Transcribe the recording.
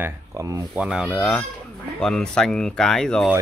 Còn con nào nữa? Con xanh cái rồi.